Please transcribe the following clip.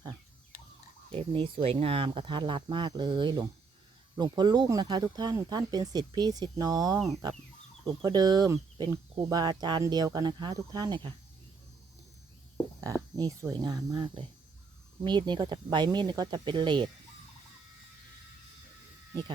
ค่ะ เล่มนี้สวยงามกระทัดรัดมากเลยหลวงพ่อลุงนะคะ ทุกท่านท่านเป็นศิษย์พี่ศิษย์น้องกับหลวงพ่อเดิมเป็นครูบาอาจารย์เดียวกันนะคะ ทุกท่านเลยค่ะ นี่สวยงามมากเลย มีดนี้ก็จะใบมีดนี้ก็จะเป็นเลด นี่ค่ะ